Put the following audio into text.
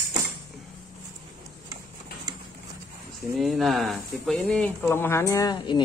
Di sini, nah tipe ini kelemahannya ini.